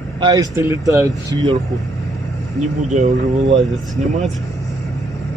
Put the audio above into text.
Аисты летают сверху. Не буду я уже вылазить, снимать.